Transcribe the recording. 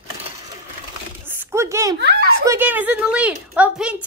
Squid Game! Squid Game is in the lead! Oh, Pink.